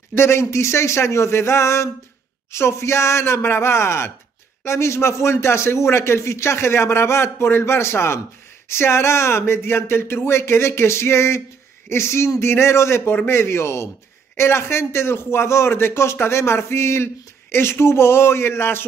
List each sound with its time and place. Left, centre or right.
0.1 s speech: left